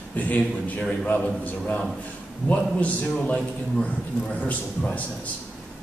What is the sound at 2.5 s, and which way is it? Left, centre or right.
A man's voice, centre.